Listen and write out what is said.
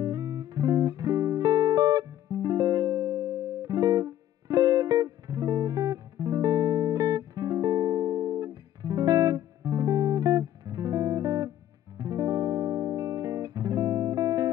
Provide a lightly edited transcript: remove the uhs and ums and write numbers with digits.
(no speech)